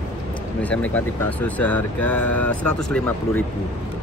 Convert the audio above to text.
Ini saya menikmati bakso seharga 150.000.